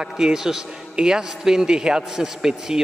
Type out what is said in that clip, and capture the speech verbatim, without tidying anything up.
Sagt Jesus, erst wenn die Herzensbeziehung